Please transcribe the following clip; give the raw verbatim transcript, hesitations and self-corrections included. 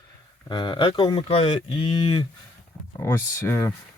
Е, Еко вмикає і ось. е,